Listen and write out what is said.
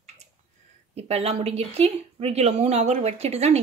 இப்போ எல்லாம் முடிஞ்சிருச்சு. ஃப்ரிட்ஜில் 3 ஹவர் வச்சுட்டு தான்.